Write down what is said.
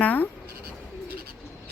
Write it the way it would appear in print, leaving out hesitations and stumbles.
না।